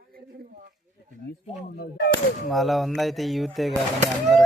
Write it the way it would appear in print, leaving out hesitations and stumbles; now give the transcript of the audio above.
మాలో ఉందైతే యూతే కాదండి, అందరూ.